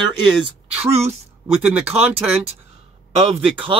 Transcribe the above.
There is truth within the content of the